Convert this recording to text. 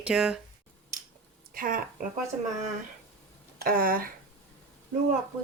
ค่ะแล้วก็จะมา ลวกวุ้น